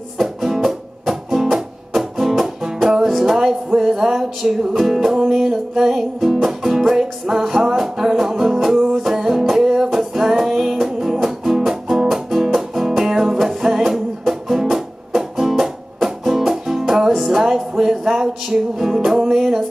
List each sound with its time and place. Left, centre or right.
0.2 s music: centre